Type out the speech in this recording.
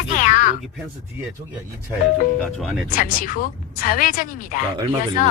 여기 펜스 뒤에 저기가 2차예요. 저기가 저 안에. 저기가. 잠시 후 좌회전입니다. 자, 얼마 이어서.